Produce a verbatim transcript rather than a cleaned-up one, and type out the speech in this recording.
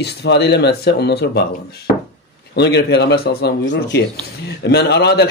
İstifadə eləməzsə, ondan sonra bağlanır. Ona görə Peyğəmbər sallallahu əleyhi və səlləm buyurur ki: "Mən aradəl